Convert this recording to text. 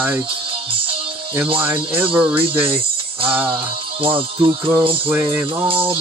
And whine every day. I want to complain all.